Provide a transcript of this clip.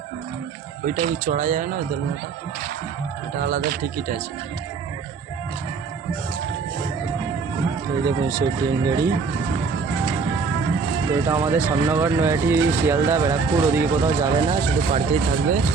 ওইটা কি চড়া যায় না ওই দোলনাটা? এটা আলাদা টিকিট আছে। এই দেখুন সেই ট্রেন গাড়ি। তো এটা আমাদের শ্যামনগর, নৈহাটি, শিয়ালদা, ব্যারাকপুর ওদিকে কোথাও যাবে না, শুধু পার্কেই থাকবে।